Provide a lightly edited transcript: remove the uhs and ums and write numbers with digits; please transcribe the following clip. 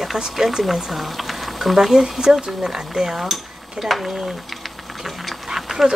약간씩 끼얹으면서 금방 휘저어주면 안 돼요. 계란이 이렇게 다 풀어져.